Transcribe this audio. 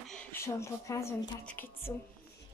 Što vam pokazujem tačkicu.